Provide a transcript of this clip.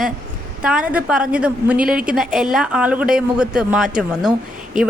താനത് പറഞ്ഞതും മുന്നിലിരിക്കുന്ന എല്ലാ ആളുകളുടെയും മുഖത്ത് മാറ്റം വന്നു.